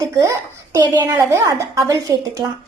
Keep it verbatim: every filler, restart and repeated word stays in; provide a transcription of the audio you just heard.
இதுக்கு தேவையான அளவு அது அவல் சேர்த்துக்கலாம்.